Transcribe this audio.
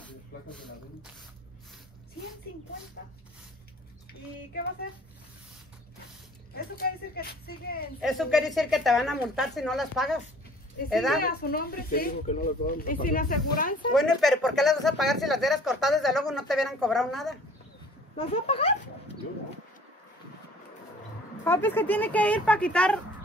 Las placas de la dueña. 150. ¿Y qué va a hacer? Eso quiere decir que sigue en Eso quiere decir que te van a multar si no las pagas. ¿Verdad? Y sigue a su nombre, sí. ¿Quién dijo que no las vamos a Y sin pagar? aseguranza. Bueno, pero ¿por qué las vas a pagar si las hubieras cortado? Desde luego no te hubieran cobrado nada. ¿Las va a pagar? Yo no. Papi, es que tiene que ir para quitar.